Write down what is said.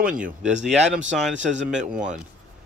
You. There's the atom sign that says emit 1.